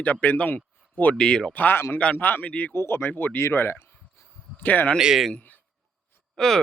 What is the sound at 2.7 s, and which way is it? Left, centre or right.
Speech, left.